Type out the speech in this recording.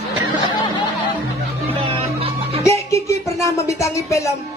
Gék Kiki pernah membintangi film.